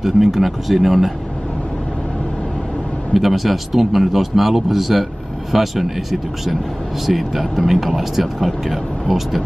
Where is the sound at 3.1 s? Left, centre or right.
Centre.